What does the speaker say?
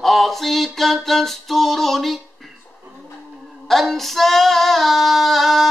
أعصيك تسترني أنساك.